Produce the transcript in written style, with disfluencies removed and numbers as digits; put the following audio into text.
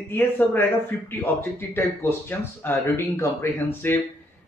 ये सब रहेगा 50 objective type questions, reading comprehensive,